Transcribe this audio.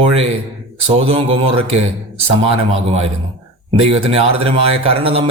അപ്പോഴേ സോദോം ഗൊമോറയ്ക്ക് സമാനമാകുമായിരുന്നു. ദൈവത്തിന്റെ ആർദ്രമായ കരുണ നമ്മെ